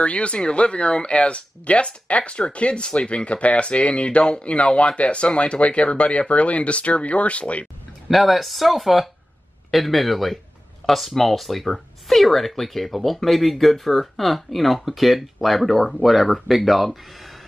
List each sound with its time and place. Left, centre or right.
0.0 s speech: left
8.1 s speech: centre